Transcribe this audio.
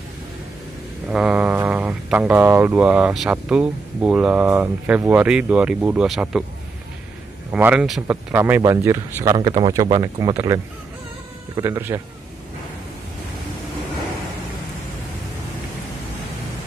Tanggal 21 bulan Februari 2021. Kemarin sempat ramai banjir, sekarang kita mau coba naik Commuter Line. Ikutin terus ya.